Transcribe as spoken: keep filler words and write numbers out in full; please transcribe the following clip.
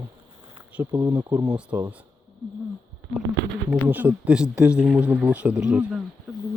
Ще половина корму осталась. Да. Можна подивитися. Можна ще тиж- тиждень можна було ще держати. Ну, да, це було.